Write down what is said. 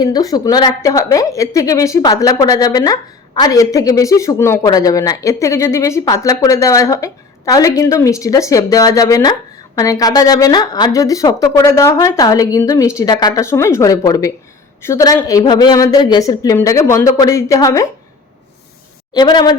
কিন্তু শুকনো রাখতে হবে, এর থেকে বেশি পাতলা করা যাবে না, আর এর থেকে বেশি শুকনো করা যাবে না। এর থেকে যদি বেশি পাতলা করে দেওয়া হয় তাহলে কিন্তু মিষ্টিটা শেপ দেওয়া যাবে না, মানে কাটা যাবে না। আর যদি শক্ত করে দেওয়া হয় তাহলে কিন্তু মিষ্টিটা কাটার সময় ঝরে পড়বে। সুতরাং এইভাবেই আমাদের গ্যাসের ফ্লেমটাকে বন্ধ করে দিতে হবে। এবার আমাদের